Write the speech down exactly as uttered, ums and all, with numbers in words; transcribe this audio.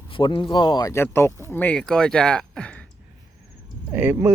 ฝนก็จะตกเมฆก็จะ เอ่อมืด